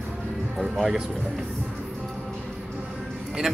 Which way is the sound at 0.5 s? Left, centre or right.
Centre.